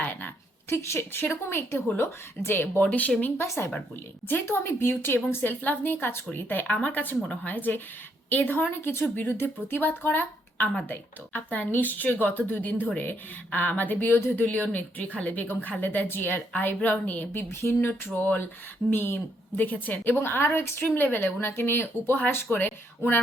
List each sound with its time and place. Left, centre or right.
0.0 s a sound: left
0.7 s a woman's voice: left
2.8 s a woman's voice: left
3.4 s a woman's voice: left
17.5 s speech: left
18.1 s a woman's voice: left